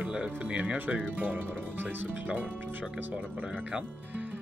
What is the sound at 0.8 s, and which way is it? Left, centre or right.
Speech, right.